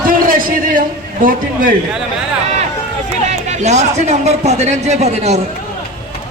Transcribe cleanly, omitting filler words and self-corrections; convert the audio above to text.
Abdul Rasheed M, dot in world. Last number 15 16.